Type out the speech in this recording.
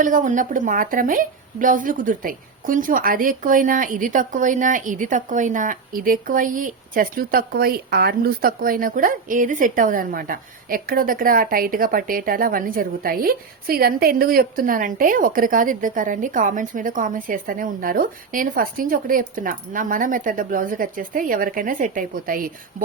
గా ఉన్నప్పుడు మాత్రమే బ్లౌజులు కుదురుతాయి. కొంచెం అది ఎక్కువైనా, ఇది తక్కువైనా, ఇది తక్కువైనా, ఇది ఎక్కువయ్యి చెస్ట్ లూజ్ తక్కువై, ఆర్మ్ లూజ్ తక్కువైనా కూడా ఏది సెట్ అవ్వదు అనమాట. ఎక్కడో దగ్గర టైట్ గా పట్టేయటాలు అవన్నీ జరుగుతాయి. సో ఇదంతా ఎందుకు చెప్తున్నానంటే ఒకరు కాదు ఇద్దరు కాదండి, కామెంట్స్ మీద కామెంట్స్ చేస్తూనే ఉన్నారు. నేను ఫస్ట్ నుంచి ఒకటే చెప్తున్నా, మన method blouse cut చేస్తే ఎవరికైనా సెట్ అయిపోతాయి.